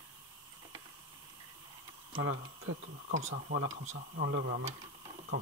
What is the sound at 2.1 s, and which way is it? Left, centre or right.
Speech, right.